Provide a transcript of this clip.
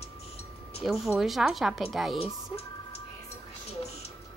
Eu vou já já pegar esse.